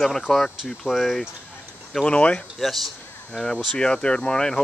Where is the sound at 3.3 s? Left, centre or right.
Centre.